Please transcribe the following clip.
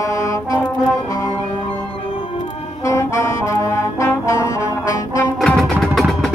(no speech)